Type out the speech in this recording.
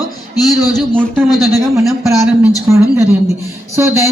ఈ రోజు మొట్టమొదటగా మనం ప్రారంభించుకోవడం జరిగింది. సో.